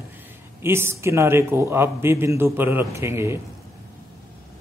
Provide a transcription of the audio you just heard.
इस किनारे को आप बी बिंदु पर रखेंगे।